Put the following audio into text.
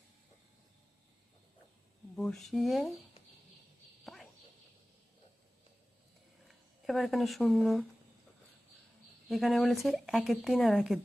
বসিয়ে পাই। এবার এখানে শূন্য, এখানে বলেছে 1-এর 3 আর 1-এর।